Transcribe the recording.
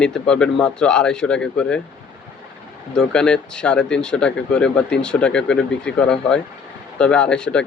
নিতে পারবেন মাত্র 250 টাকা করে। দোকানে 350 টাকা করে বা 300 টাকা করে বিক্রি করা হয়, তবে 250 টাকা।